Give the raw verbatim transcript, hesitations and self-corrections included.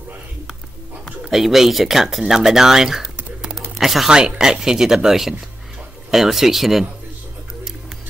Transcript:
I raise your count to number nine. That's a high actually did the version. And it will switch it in.